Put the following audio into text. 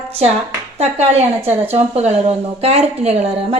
പച്ച, തക്കാളിയാണ് വെച്ചാൽ ചുവപ്പ് കളർ വന്നു, കാരറ്റിന്റെ കളറ്.